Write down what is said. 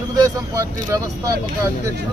Telugu Desam party వ్యవస్థాపక అధ్యక్షుడు.